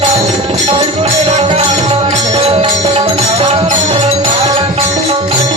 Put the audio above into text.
निर्गुण निराकार.